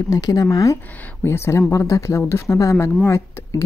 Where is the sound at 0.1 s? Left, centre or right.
Left.